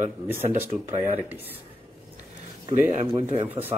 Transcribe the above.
Misunderstood priorities. Today I am going to emphasize